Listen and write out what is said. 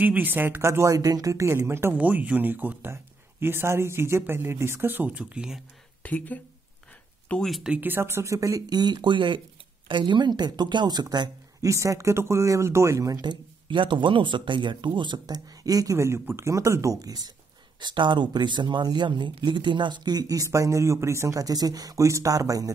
भी सेट का जो आइडेंटिटी एलिमेंट है वो यूनिक होता है। ये सारी चीजें पहले डिस्कस हो चुकी हैं, ठीक है। तो इस तरीके से आप सबसे पहले ए कोई एलिमेंट है तो क्या हो सकता है, इस सेट के तो कोई केवल दो एलिमेंट है, या तो 1 हो सकता है या 2 हो सकता है। ए की वैल्यू पुट की मतलब दो case. Star operation मान लिया हमने, लिख देना कि इस बाइनरी ऑपरेशन का जैसे कोई स्टार बाइनरी।